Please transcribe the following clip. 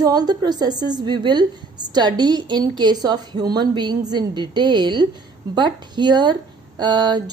All the processes we will study in case of human beings in detail, but here.